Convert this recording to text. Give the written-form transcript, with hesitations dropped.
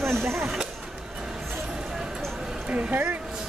My back. It hurts.